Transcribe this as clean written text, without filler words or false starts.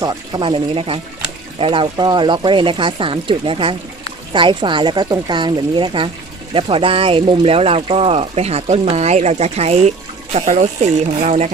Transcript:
สอดเข้ามาแบบนี้นะคะ แล้วเราก็ล็อกไว้เลยนะคะ3จุดนะคะ ซ้ายขวาแล้วก็ตรงกลางแบบนี้นะคะ แล้วพอได้มุมแล้วเราก็ไปหาต้นไม้เราจะใช้สับปะรดสีของเรานะคะ